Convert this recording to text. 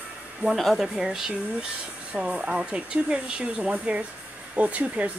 One other pair of shoes. So I'll take two pairs of shoes and one pair, well, two pairs of